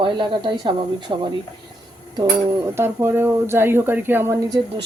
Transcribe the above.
ভয় লাগাটাই স্বাভাবিক সবারই। তো তারপরেও যাই হোক আর কি, আমার নিজের দোষ।